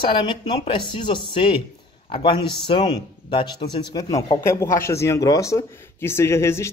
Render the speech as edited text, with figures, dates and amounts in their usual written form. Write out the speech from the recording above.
Necessariamente não precisa ser a guarnição da Titan 150, não. Qualquer borrachazinha grossa que seja resistente.